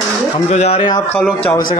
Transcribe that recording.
हम तो जा रहे हैं, आप खा लो चावल से।